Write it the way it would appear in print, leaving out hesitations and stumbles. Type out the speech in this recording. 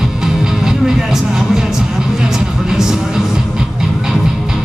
I think we got time. We got time. We got time for this, right?